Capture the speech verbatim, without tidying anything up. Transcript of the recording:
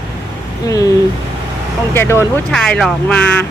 อืม คงจะโดนผู้ชายหลอกมา